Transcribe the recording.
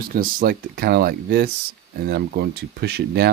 Just going to select it kind of like this, and then I'm going to push it down.